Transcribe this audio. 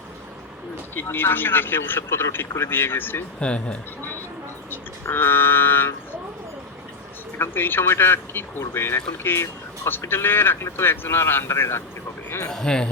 Kidney দেখে ওষুধপত্র ঠিক করে দিয়ে গেছে। হ্যাঁ হ্যাঁ। এখন তো এই সময়টা কি করবেন? এখন কি হসপিটালে রাখলে তো একজনের আন্ডারে রাখতে হবে, হ্যাঁ। হ্যাঁ।